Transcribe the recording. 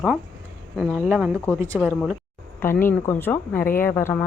இது நல்லா வந்து கொதித்து வரும்பொழுது தண்ணி இன்னும் கொஞ்சம் நிறைய வர மாதிரி.